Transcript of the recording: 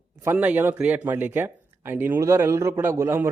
ಫನ್ನಾಗಿ ಏನೋ ಕ್ರಿಯೇಟ್ ಮಾಡಲಿಕ್ಕೆ. ಆ್ಯಂಡ್ ಇನ್ನು ಉಳಿದವರೆಲ್ಲರೂ ಕೂಡ ಗುಲಾಮರು.